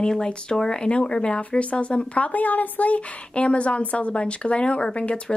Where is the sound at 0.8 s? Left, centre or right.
Left.